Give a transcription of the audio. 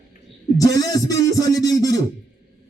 ജലേസ്ബിൻ സന്നിധിം ഗുരു.